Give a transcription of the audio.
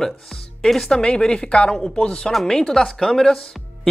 Eles também verificaram o posicionamento das câmeras.